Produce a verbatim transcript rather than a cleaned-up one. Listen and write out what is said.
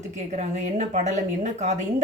கேட்குறாங்க, என்ன படலம், என்ன காதை, இந்த.